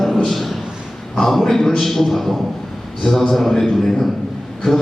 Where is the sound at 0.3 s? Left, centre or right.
Centre.